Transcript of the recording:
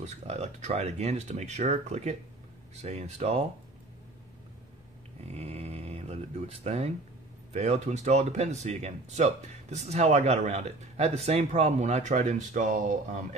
I like to try it again just to make sure. Click it, say install, and let it do its thing. Failed to install dependency again. So this is how I got around it. I had the same problem when I tried to install.